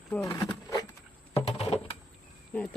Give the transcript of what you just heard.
Oh. Nah,